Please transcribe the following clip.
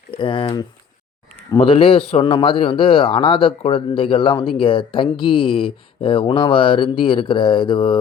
முதலே சொன்ன மாதிரி வந்து அனாதை குழந்தைகள்லாம் வந்து இங்கே தங்கி உணவு அருந்தி இருக்கிற இது.